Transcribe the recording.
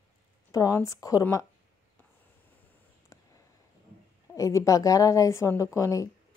Prawns kurma. ఇది bagara rice వండుకొని.